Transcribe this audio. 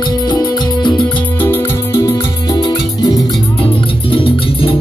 (no speech)